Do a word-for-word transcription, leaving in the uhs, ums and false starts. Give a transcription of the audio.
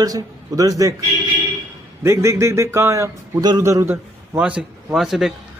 उधर से उधर से देख देख देख देख देख कहाँ आया, उधर उधर उधर, वहां से वहां से देख।